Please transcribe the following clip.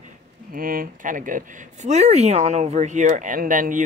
Kind of good. Flareon over here, and then you